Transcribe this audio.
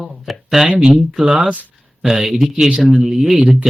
கட்டாயம் in class எஜுகேஷன்லயே இருக்க.